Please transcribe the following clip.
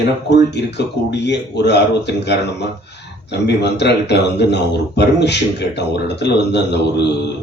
எனக்குள் இருக்கக்கூடிய ஒரு ஆர்வத்தின் காரணமாக தம்பி மந்த்ரா கிட்ட வந்து நான் ஒரு பர்மிஷன் கேட்டேன். ஒரு இடத்துல வந்து அந்த ஒரு